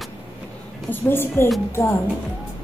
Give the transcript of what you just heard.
It's basically a gun.